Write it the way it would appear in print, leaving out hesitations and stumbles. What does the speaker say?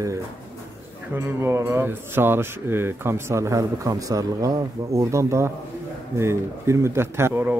Könüllü olaraq çağırış komissarlığı, hərbi komissarlığa və oradan da bir müddət sonra.